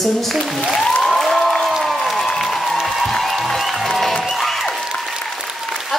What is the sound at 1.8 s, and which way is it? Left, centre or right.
Applause, centre.